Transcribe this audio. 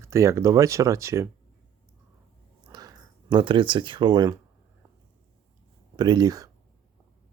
Ти як, до вечора чи на 30 хвилин приліг?